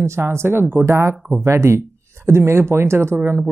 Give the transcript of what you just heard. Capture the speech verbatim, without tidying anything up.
chance එක ගොඩාක් වැඩි. ඉතින් මේකේ පොයින්ට්ස් එකතු කරගන්න.